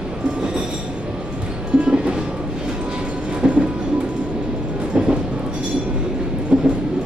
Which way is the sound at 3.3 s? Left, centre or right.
Right.